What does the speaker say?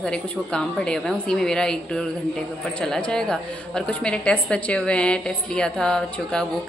सारे कुछ वो काम पड़े हुए हैं, उसी में मेरा 1-2 घंटे के ऊपर चला जाएगा। और कुछ मेरे टेस्ट बचे हुए हैं, टेस्ट लिया था बच्चों का, वो।